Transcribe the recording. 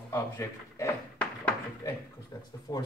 object A, because that's the force.